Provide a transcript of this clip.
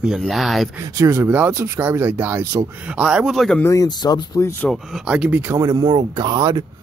Me alive. Seriously, without subscribers, I die. So I would like a million subs, please, so I can become an immortal god.